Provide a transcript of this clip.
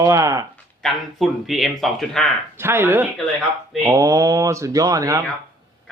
ราะว่า กันฝุ่น PM 2.5 ใช่หรือ กันเลยครับนี่ อ๋อสุดยอดครับ นี่ครับ